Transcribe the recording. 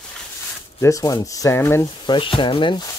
This one, salmon, fresh salmon.